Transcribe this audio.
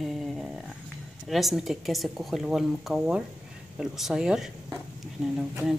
رسمة الكاس الكوخ اللي هو المكور القصير. إحنا لو كنا.